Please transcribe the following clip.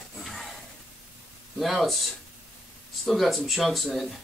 Now it's still got some chunks in it.